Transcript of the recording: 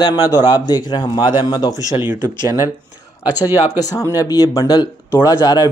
अहमद और आप देख रहे हैं Hammad Ahmad official YouTube channel. अच्छा जी, आपके सामने अभी ये बंडल तोड़ा जा रहा है।